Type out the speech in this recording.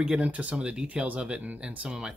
We get into some of the details of it and some of my